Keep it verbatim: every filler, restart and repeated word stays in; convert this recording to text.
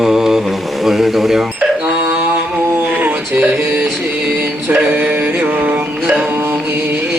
도량 나무 제신 최령능이.